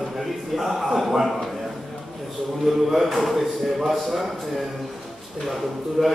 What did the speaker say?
En Galicia. Ah, bueno, ya. En segundo lugar, porque se basa en la cultura.